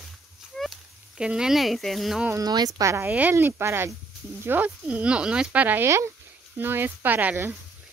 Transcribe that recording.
Que el nene dice, no, no es para él, ni para yo, no, no es para él, no es para el,